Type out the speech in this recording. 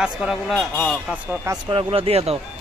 কাজ করাগুলো, হ্যাঁ, কাজ করাগুলো দিয়ে দাও।